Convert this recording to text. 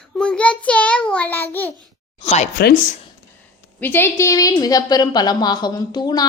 முகச்சே உலகு. Hi friends, Vijay டிவியின் மிக பெரும் பலமாகவும் தூணாக.